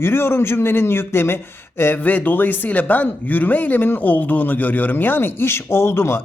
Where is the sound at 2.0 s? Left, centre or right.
Left.